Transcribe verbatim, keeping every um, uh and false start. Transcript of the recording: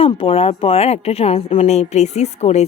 পড়ার পর একটা ট্রান্স মানে প্রেসিস করে।